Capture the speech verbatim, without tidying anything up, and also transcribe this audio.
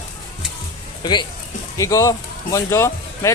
Okay, Igo, Monjo, Merry